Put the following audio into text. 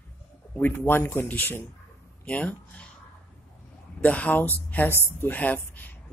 With one condition, yeah, the house has to have